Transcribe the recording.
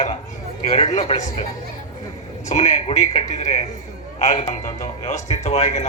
ಇವೆರಡನ್ನೂ ಬೆಳೆಸಬೇಕು. ಸುಮ್ಮನೆ ಗುಡಿ ಕಟ್ಟಿದರೆ ಆಗದಂಥದ್ದು ವ್ಯವಸ್ಥಿತವಾಗಿ.